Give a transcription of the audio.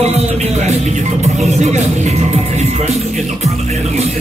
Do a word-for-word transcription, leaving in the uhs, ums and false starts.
Sigan.